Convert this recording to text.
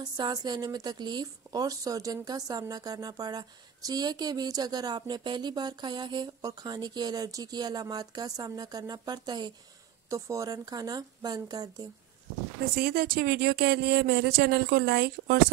सांस लेने में तकलीफ़ और सूजन का सामना करना पड़ा। चिया के बीज अगर आपने पहली बार खाया है और खाने की एलर्जी की अलामात का सामना करना पड़ता है तो फ़ौरन खाना बंद कर दें। मज़ीद अच्छी वीडियो के लिए मेरे चैनल को लाइक और।